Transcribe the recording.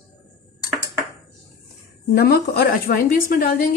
नमक और अजवाइन भी इसमें डाल देंगे।